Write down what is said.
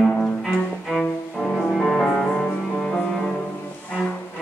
(no speech)